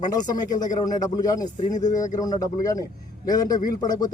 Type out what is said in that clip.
మండల సమైక్యల దగ్గర ఉన్న డబ్బులు కానీ, స్త్రీనిధి దగ్గర ఉన్న డబ్బులు కానీ, లేదంటే వీలు పడకపోతే.